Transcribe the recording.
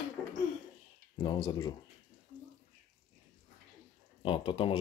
No, za dużo. O, to może.